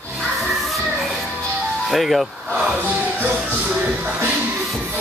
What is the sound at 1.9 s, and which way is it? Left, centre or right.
Speech, centre.